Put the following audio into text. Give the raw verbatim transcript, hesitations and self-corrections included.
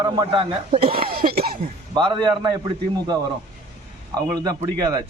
வர மாட்டாங்க. பாரதியார்னா எப்படி திமுக வரும்? அவங்களுக்கு தான் பிடிக்காதாச்சு.